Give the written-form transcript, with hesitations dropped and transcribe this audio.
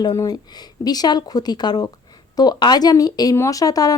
নয়, বিশাল ক্ষতিকারক। তো আজ আমি এই মশা তাড়ানো।